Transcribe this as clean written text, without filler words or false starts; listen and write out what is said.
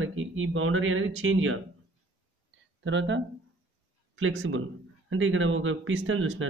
మనకి ఈ బౌండరీ అనేది చేంజ్ కాదు. తర్వాత ఫ్లెక్సిబుల్ అంటే ఇక్కడ ఒక పిస్టన్ చూసినారు.